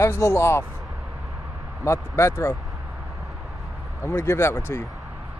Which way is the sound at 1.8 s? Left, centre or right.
Left.